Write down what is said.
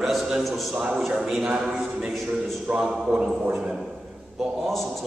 Residential side, which are main arteries, to make sure there's strong code enforcement, but also to